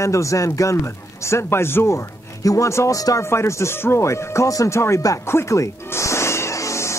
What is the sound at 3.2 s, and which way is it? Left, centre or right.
Music, left.